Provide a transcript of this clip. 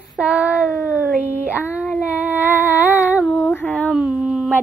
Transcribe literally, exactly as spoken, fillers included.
Sholli ala Muhammad.